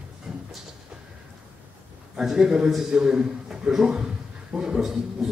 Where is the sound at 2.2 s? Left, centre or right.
Centre.